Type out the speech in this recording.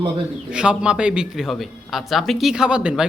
মাপে বিক্রি হবে। সব মাপেই বিক্রি হবে। আচ্ছা, আপনি কি খাবার দেন ভাই?